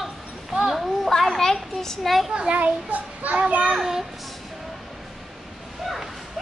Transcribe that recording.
Oh, I like this night light. I want it.